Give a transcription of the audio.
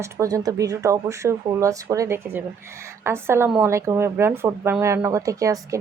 Last পর্যন্ত ভিডিওটা অবশ্যই ফুল ওয়াচ করে দেখে যাবেন। আসসালামু আলাইকুম এভরিওয়ান, ফুড বাংলা রান্নাঘর থেকে আজকে।